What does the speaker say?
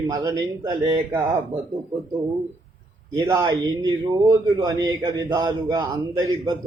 మరణించలేక బతుకుతూ ఇలా ఎన్ని రోజులు అనేక విధాలుగా అందరి.